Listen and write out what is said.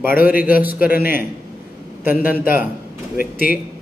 ಬಡವರಿಗೋಸ್ಕರನೇ ತಂದಂಥ ವ್ಯಕ್ತಿ.